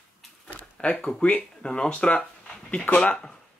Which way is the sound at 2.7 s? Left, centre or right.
Left.